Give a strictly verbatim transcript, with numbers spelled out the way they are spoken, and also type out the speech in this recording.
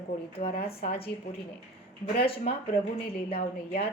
રંગોળી દ્વારા સાજી પૂરીને વ્રજમાં પ્રભુની લીલાઓને યાદ.